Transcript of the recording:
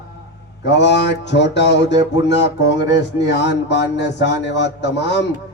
કવાંટ, છોટા ઉદેપુરના કોંગ્રેસની આન બાન ને શાન એવા તમામ.